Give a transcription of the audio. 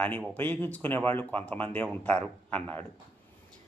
కానీ ఉపయోగించుకునే వాళ్ళు కొంతమందే ఉంటారు అన్నాడు.